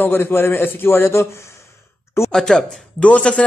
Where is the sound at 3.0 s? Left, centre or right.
Centre.